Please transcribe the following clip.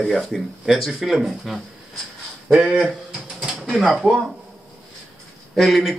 Αυτήν. Έτσι, φίλε μου. Ναι. Τι να πω, ελληνικό.